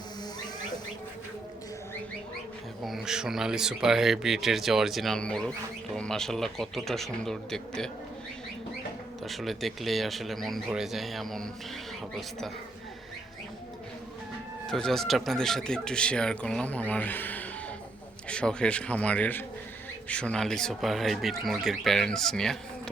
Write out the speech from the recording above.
এবং সোনালি সুপার হাইব্রিডের যে অরিজিনাল মোরগ, তো মাশাআল্লাহ কতটা সুন্দর দেখতে। তো আসলে দেখলেই আসলে মন ভরে যায় এমন অবস্থা। তো জাস্ট আপনাদের সাথে একটু শেয়ার করলাম আমার শখের খামারের সোনালি সুপার হাইব্রিড মুরগির প্যারেন্টস নিয়ে। তো।